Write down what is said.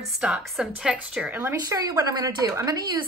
Stock, some texture. And let me show you what I'm gonna do. I'm gonna use